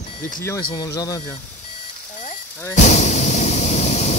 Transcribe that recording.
Les clients, ils sont dans le jardin, tiens. Ah ouais? Ouais.